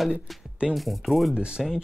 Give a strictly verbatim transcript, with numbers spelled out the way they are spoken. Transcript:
Tem um controle decente.